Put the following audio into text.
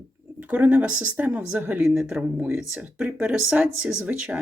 Коренева система взагалі не травмується. При пересадці, звичайно.